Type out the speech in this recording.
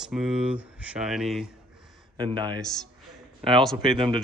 Smooth, shiny, and nice. I also paid them to